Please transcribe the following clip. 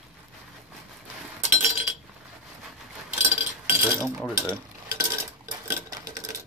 Okay, hold it there.